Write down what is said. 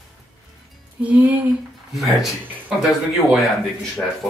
Jé. Magic. De ez még jó ajándék is lehet.